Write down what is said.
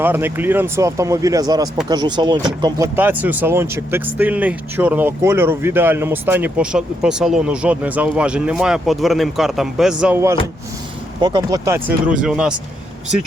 Гарний кліренс у автомобіля. Зараз покажу салончик, комплектацію. Салончик текстильний, чорного кольору, в ідеальному стані. По салону жодних зауважень немає. По дверним картам без зауважень. По комплектації, друзі, у нас всі.